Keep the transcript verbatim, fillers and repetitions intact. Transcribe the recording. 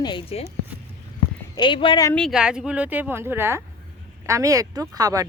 এই যে এইবার আমি গাছগুলোতে বন্ধুরা আমি একটু খাবার।